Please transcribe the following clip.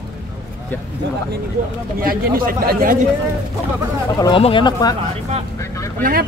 Ya, izin Bapak. Ini aja nih, sekdanya aja. Pak, kalau ngomong enak, Pak. Tenang ya.